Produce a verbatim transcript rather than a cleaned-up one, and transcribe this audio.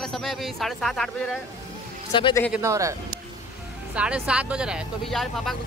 समय अभी साढ़े सात आठ बजे रहा है। समय देखे कितना हो रहा है, साढ़े सात बज रहा है। तो अभी जा रहे पापा।